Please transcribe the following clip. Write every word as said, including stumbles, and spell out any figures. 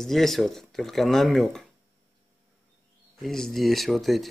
Здесь вот только намек. И здесь вот эти.